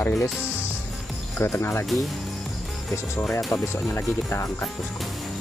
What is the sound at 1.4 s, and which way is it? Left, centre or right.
Speech, left.